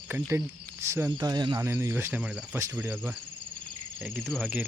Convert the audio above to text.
Contents ಅಂತ ನಾನೇನು ಯೋಚನೆ ಮಾಡಿಲ್ಲ. ಫಸ್ಟ್ ವಿಡಿಯೋ ಅಲ್ವಾ, ಹೇಗಿದ್ದರೂ ಹಾಗೆ.